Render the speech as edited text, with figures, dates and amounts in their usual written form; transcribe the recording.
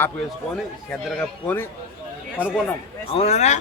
ఆపేసుకొని చెద్దర కప్పుకొని పనుకున్నాం. అవునా?